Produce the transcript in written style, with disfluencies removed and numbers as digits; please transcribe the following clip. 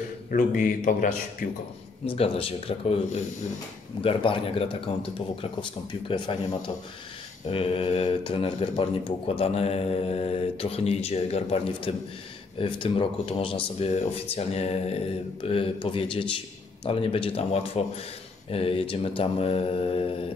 Lubi pograć piłką. Zgadza się. Garbarnia gra taką typowo krakowską piłkę, fajnie ma to trener Garbarni poukładane. Trochę nie idzie Garbarni w tym roku, to można sobie oficjalnie powiedzieć, ale nie będzie tam łatwo. Jedziemy tam.